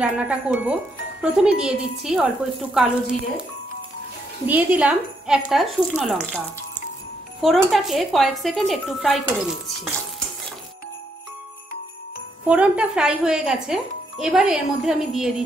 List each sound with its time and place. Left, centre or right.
0.0 s speech: centre
4.5 s speech: centre
7.4 s speech: centre
12.4 s speech: centre